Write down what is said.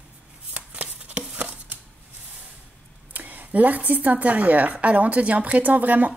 L'artiste intérieur. Alors, on te dit en prêtant vraiment